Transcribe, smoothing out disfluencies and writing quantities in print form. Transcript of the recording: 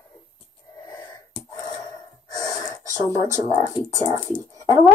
So much Laffy Taffy. And a lot.